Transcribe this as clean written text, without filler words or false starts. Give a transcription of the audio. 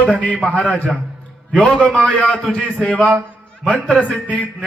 धनी महाराजा, योग माया तुझी सेवा, मंत्रसिद्धी.